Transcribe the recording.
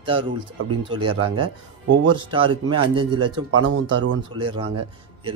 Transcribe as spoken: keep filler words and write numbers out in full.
தான் ரூல்ஸ் அப்படின்னு சொல்லிடுறாங்க. ஒவ்வொரு ஸ்டாருக்குமே அஞ்சஞ்சு லட்சம் பணமும் தருவோன்னு சொல்லிடுறாங்க.